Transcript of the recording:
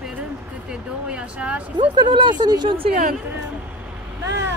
Pe rând câte doi, așa, și Nu, că nu lasă niciun țigan. Da.